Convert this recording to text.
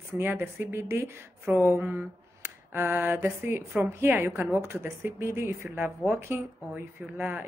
It's near the CBD. From here you can walk to the CBD if you love walking, or if you